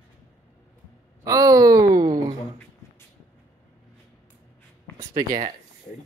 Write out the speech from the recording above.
Oh! Spaghetti.